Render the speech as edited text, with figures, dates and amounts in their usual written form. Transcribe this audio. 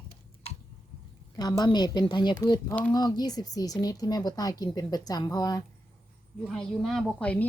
กาบะเมเป็นธัญพืชเพาะงอก 24 ชนิดที่แม่โบต้ากินเป็นประจำเพราะว่า อยู่ไฮ่อยู่นาบ่ค่อยมี